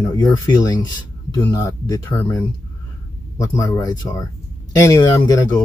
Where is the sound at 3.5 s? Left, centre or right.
Centre.